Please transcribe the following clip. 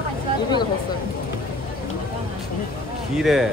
指が細い。綺麗。